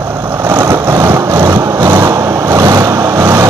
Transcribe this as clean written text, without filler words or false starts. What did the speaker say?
(no speech)